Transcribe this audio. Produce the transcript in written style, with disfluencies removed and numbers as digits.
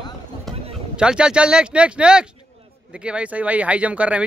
चल चल चल, next next next. देखिए भाई सही भाई हाई जंप कर रहे हैं।